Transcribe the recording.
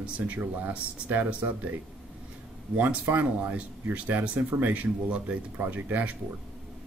Since your last status update. Once finalized, your status information will update the project dashboard.